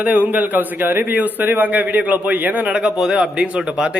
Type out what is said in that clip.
உங்கள் கௌசிகா ரிவ்யூ. சரி வாங்க வீடியோக்குள்ள போய் என்ன நடக்க போகுது அப்படின்னு சொல்லிட்டு பார்த்து.